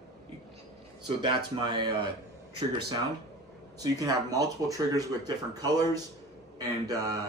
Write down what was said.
So that's my trigger sound. So you can have multiple triggers with different colors and